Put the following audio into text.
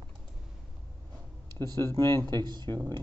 This is main text view.